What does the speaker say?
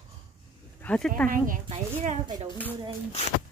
Khỏi xích tao. 2.000 tỷ đó, mày đụng vô đi.